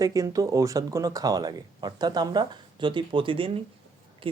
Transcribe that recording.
কিন্তু ঔষধগুলো খাওয়া লাগে। অর্থাৎ আমরা যদি প্রতিদিন।